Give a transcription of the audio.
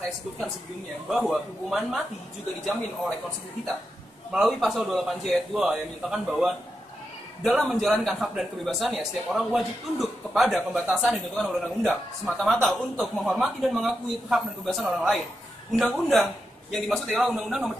Saya sebutkan sebelumnya bahwa hukuman mati juga dijamin oleh konstitusi kita melalui pasal 28J ayat 2 yang menyatakan bahwa dalam menjalankan hak dan kebebasannya, setiap orang wajib tunduk kepada pembatasan yang ditentukan oleh undang-undang semata-mata untuk menghormati dan mengakui hak dan kebebasan orang lain. Undang-undang yang dimaksud adalah Undang-Undang Nomor